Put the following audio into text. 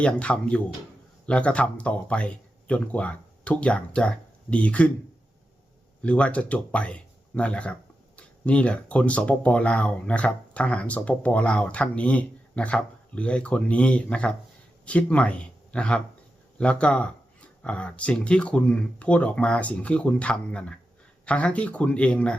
ยังทำอยู่ แล้วก็ทำต่อไปจนกว่าทุกอย่างจะดีขึ้น หรือว่าจะจบไปนั่นแหละครับ นี่แหละคนสปปลาวนะครับ ทหารสปปลาวท่านนี้นะครับ หรือไอ้คนนี้นะครับ คิดใหม่นะครับ แล้วก็ สิ่งที่คุณพูดออกมาสิ่งที่คุณทำนั่นนะ ทั้งที่คุณเองนะ